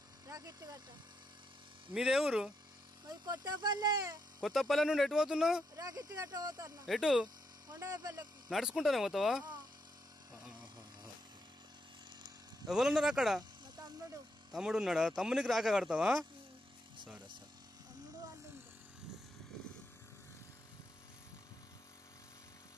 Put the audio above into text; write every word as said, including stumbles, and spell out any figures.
Rocket కట్ట. మీదే ఊరు? మరి కొత్తపల్లె. కొత్తపల్లె నుండి ఎటు పోతున్నావు? రాకెట్ కట్ట పోతున్నా. ఎటు? కొండపల్లెకు. నడుచుకుంటానే పోతావా? ఎవరున్నారు అక్కడ? మా తమ్ముడు. తమ్ముడు ఉన్నాడా? తమ్మునికి రాక కడతావా? సరే సరే. తమ్ముడు వాళ్ళు.